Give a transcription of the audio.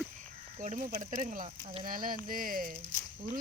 கொடுமைப்படுத்துறங்களாம். அதனால வந்து உருவி.